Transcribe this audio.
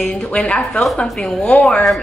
When I felt something warm,